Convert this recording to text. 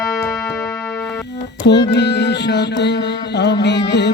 কবি সাথে আমি।